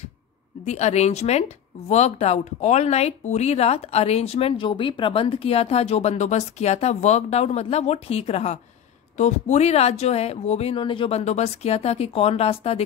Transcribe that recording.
The arrangement worked out. All night पूरी रात, arrangement जो भी प्रबंध किया था, जो बंदोबस्त किया था, वर्कड आउट मतलब वो ठीक रहा। तो पूरी रात जो है वो भी इन्होंने जो बंदोबस्त किया था कि कौन रास्ता।